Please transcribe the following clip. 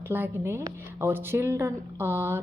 అట్లాగనే our children are.